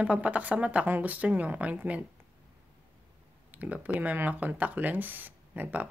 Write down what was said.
Pampatak sa mata kung gusto nyo, ointment. Diba po yung may mga contact lens,